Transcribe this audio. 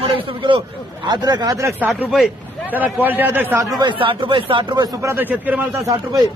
20 रुपये किलो. अद्रक, अद्रक 60 रुपये. चला, क्वालिटी अद्रक 60 रुपये, 60 रुपये, 60 रुपये. सुपर अद्रक शेतकरी मालता 60 रुपये.